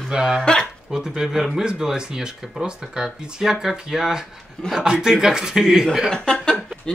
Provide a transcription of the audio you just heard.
Да. Вот, например, мы с Белоснежкой просто как. Ведь я как я, а ты как ты. Я